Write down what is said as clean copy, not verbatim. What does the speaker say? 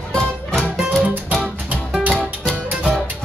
(no speech)